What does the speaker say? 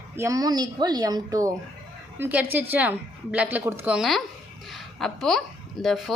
M1 equal M2 நமக்கு கிடச்சிருச்சா? பிளாக்ல கொடுத்துக்கோங்க. அப்போது.